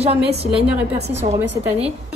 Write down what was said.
Jamais si Liner est percé, si on remet cette année.